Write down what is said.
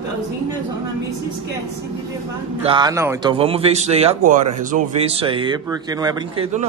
Papelzinho, nós vamos na missa e esquece de levar nada. Ah, não. Então vamos ver isso aí agora. Resolver isso aí, porque não é brinquedo, não.